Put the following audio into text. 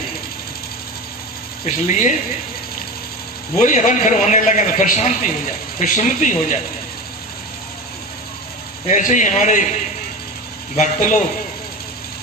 इसलिए वही हवन फिर होने लगे तो फिर शांति हो जाए, फिर सुमति हो जाए। ऐसे ही हमारे भक्त लोग।